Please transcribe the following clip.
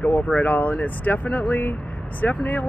Go over it all, and it's definitely